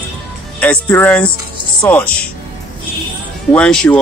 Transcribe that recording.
Experienced such when she